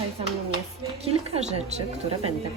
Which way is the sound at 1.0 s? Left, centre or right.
Right.